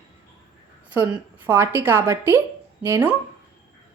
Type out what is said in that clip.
So 40 కాబట్టి నేను.